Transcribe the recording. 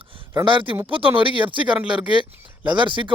2031 வரைக்கும் எஃப்சி கரண்ட்டில் இருக்குது. Leather seat.